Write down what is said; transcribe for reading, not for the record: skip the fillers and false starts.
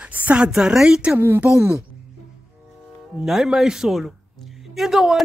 Sadza raita mumba umo. Nhai Maisolo, inga.